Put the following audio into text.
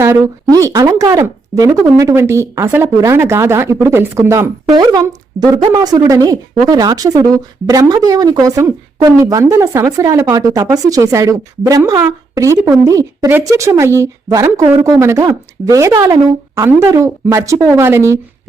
ఈ అలంకారం వెనుక ఉన్నటువంటి అసలు పురాణ గాథ ఇప్పుడు తెలుసుకుందాం. పూర్వం దుర్గమాసురుడనే ఒక రాక్షసుడు బ్రహ్మదేవుని కోసం కొన్ని వందల సంవత్సరాల పాటు తపస్సు చేశాడు. బ్రహ్మ ప్రీతి పొంది ప్రత్యక్షమయ్యి వరం కోరుకోమనగా వేదాలను అందరూ మర్చిపోవాలని,